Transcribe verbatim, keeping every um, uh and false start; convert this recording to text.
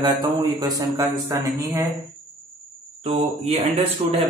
लगाता हूँ, ये क्वेश्चन का हिस्सा नहीं है। तो ये अंडरस्टूड है।